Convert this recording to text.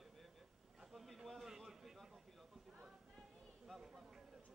Bien, bien, bien. Ha continuado el golpe, no ha cogido, ha continuado. Vamos, vamos.